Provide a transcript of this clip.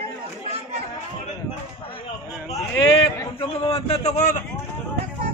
ಏ ಕುಟುಂಬ ಅಂತ ತಗೋದು.